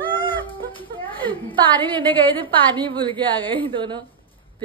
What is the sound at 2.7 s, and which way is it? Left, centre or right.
A woman's voice, centre.